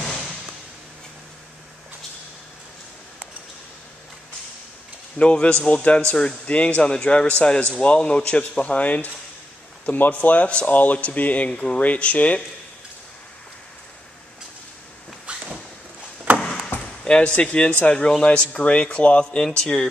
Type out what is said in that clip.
No visible dents or dings on the driver's side as well. No chips behind the mud flaps. All look to be in great shape. As take you inside, real nice gray cloth interior.